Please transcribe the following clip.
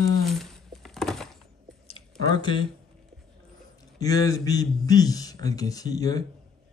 Okay, USB B, as you can see here.